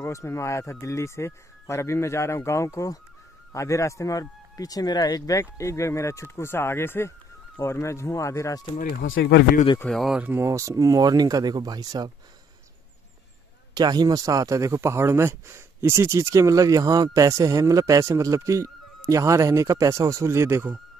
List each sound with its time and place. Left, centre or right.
0.0 s speech: left
9.8 s speech: centre
10.4 s speech: right
13.7 s speech: right